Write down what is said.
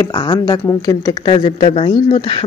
يبقى عندك ممكن تجتذب تابعين.